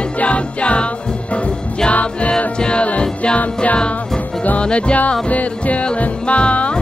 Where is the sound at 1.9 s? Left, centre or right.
Left.